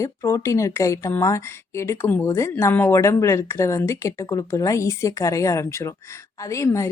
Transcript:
Protein இருக்க ஐட்டமாக எடுக்கும்போது நம்ம உடம்புல இருக்கிற வந்து கெட்ட கொழுப்புலாம் ஈஸியாக கரைய ஆரம்பிச்சிடும். அதே மாதிரி.